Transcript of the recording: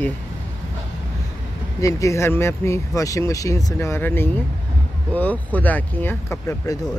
ये जिनके घर में अपनी वॉशिंग मशीन वगैरह नहीं है, वो खुद आके यहाँ कपड़े वपड़े धो।